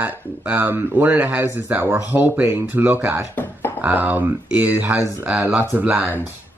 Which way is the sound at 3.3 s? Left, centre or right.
Left.